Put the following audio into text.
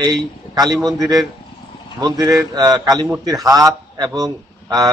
এই কালী মন্দিরের কালী মূর্তির হাত এবং